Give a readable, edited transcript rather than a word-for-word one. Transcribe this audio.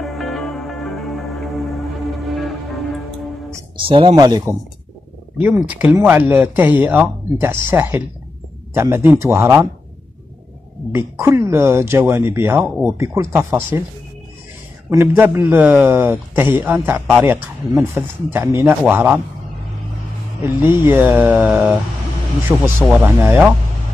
السلام عليكم. اليوم نتكلموا على التهيئة نتاع الساحل تاع مدينة وهران بكل جوانبها وبكل تفاصيل، ونبدا بالتهيئة نتاع الطريق المنفذ نتاع ميناء وهران اللي نشوفوا الصور هنايا.